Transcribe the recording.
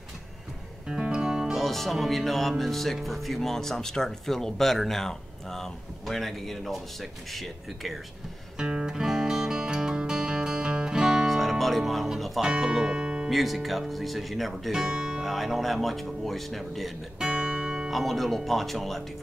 Well, as some of you know, I've been sick for a few months. I'm starting to feel a little better now. We're not gonna get into all the sickness shit. Who cares? So I had a buddy of mine wanted to know if I'd put a little music up, because he says you never do. Well, I don't have much of a voice, never did, but I'm gonna do a little Pancho and Lefty.